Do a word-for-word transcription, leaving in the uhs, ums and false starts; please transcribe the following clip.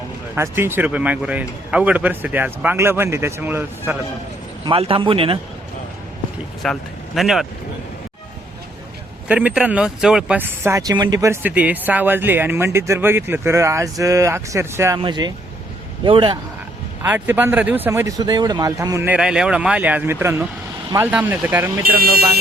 आज तीनशे रुपये मागू राहील. अवघड परिस्थिती आहे आज. बांगला बंद आहे, त्याच्यामुळं चालत नाही. माल थांबून आहे ना. ठीक, चालतंय, धन्यवाद. तर मित्रांनो, जवळपास सहाची मंडी परिस्थिती आहे. सहा वाजले आणि मंडीत जर बघितलं तर आज अं, अक्षरशः म्हणजे एवढ्या आठ ते पंधरा दिवसामध्ये सुद्धा एवढं माल थांबून नाही राहिला, एवढा माल आहे आज मित्रांनो. माल थांबण्याचं कारण मित्रांनो, बांगला.